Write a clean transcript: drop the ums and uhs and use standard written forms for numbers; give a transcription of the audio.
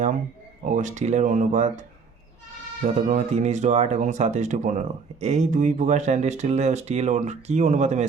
ও স্টিলের অনুপাত যথাক্রমে 3:8 এবং 7:15। এই দুই প্রকার স্ট্যান্ড স্টিল কী অনুপাতে?